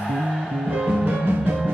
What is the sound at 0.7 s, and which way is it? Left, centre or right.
Music, right.